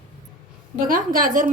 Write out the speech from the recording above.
बघा गाजर.